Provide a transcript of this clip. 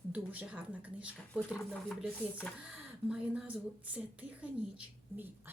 Дуже гарна книжка, потрібна в бібліотеці. Має назву «Це тиха ніч, мій